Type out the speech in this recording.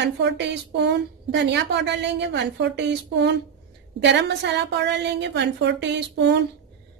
1/4 teaspoon, धनिया powder लेंगे 1/4 teaspoon, गरम मसाला पाउडर लेंगे 1/4 टीस्पून।